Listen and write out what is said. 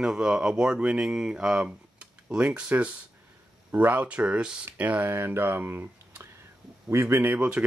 Of award-winning Linksys routers, and we've been able to